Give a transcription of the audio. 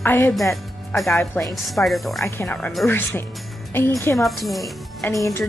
I had met a guy playing Spider-Thor. I cannot remember his name. And he came up to me and he introduced